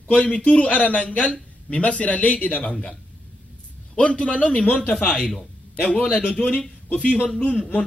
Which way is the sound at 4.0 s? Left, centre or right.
Left.